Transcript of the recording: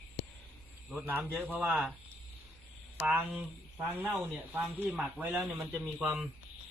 รดน้ำเยอะเพราะว่า ฟางเน่าเนี่ยฟางที่หมักไว้แล้วเนี่ยมันจะมีความ